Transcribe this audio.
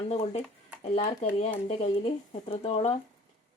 കൊണ്ട് എല്ലാവർക്കും അറിയാം എന്റെ കയ്യിൽ എത്രത്തോളം.